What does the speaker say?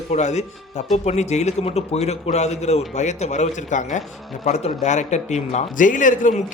கூடாது, தப்பு பண்ணி ஜெயிலுக்கு மட்டும் போயிடக்கூடாதுங்கிற ஒரு பயத்தை வர வச்சிருக்காங்க இந்த படத்தோட டைரக்டர் டீம்லாம். ஜெயில இருக்கிற முக்கிய